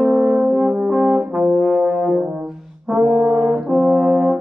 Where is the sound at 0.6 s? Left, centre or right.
Centre.